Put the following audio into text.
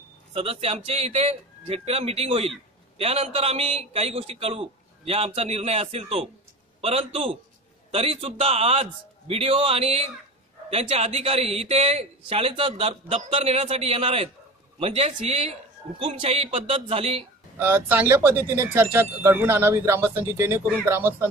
सदस्य आमचे इथे झेडपीला मीटिंग होईल, त्यानंतर आम्ही काही गोष्टी कळवू, ज्या आमचा निर्णय असेल तो. परंतु तरी सुद्धा आज बीडीओ आणि त्यांचे अधिकारी इथे शाळेचं दप्तर नेण्यासाठी येणार आहेत, म्हणजेच ही हुकुमशाही पद्धत झाली. चांगल्या पद्धतीने चर्चा घडवून आणावी ग्रामस्थांची, जेणेकरून ग्रामस्थांचा.